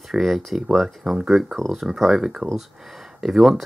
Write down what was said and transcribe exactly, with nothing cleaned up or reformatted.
three eighty working on group calls and private calls. If you want to